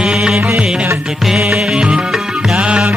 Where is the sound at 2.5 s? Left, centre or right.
Centre.